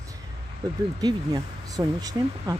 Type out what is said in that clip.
Півдня сонячним, а